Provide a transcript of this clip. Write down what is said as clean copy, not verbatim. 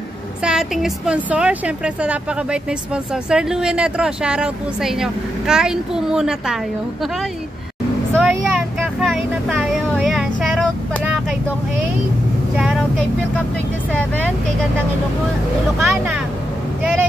Sa ating sponsor, syempre sa napakabait na sponsor, Sir Louie Netro, shoutout po sa inyo. Kain po muna tayo. So ayan, kakain na tayo. Ayan, shoutout pala kay Dong A, shoutout kay Philcam 27, kay Gandang Ilocana, Jelay.